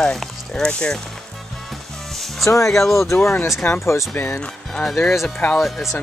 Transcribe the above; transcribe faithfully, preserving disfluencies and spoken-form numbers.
Stay right there. So I got a little door in this compost bin. Uh, there is a pallet that's